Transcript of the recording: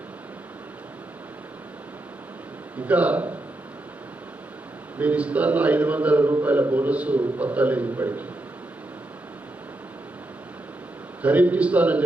ఇంకా మీరు ఇస్తాన్న 500 రూపాయల బోనస్ పత్తా లేదు ఇప్పటికీ. ఖరీఫ్కి ఇస్తానని.